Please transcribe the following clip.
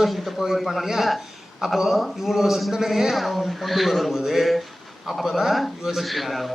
கிட்ட போயிருப்பான் இல்லையா? அப்போ இவ்வளோ சிந்தனையை அவன் கொண்டு வரும்போது அப்போதான் யோசிக்கிறான்.